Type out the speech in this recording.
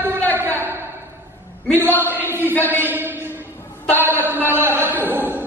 لك من واقع في فمي طالت مرارته.